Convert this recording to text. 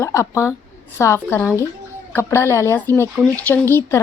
آپاں صاف کراں گے۔ کپڑا لے لیا سی میں اک، اوہنوں چنگی طرح۔